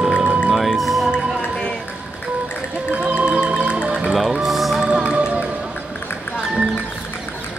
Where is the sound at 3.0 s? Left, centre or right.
Right.